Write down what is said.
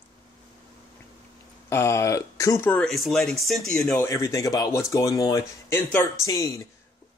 Cooper is letting Cynthia know everything about what's going on in 13.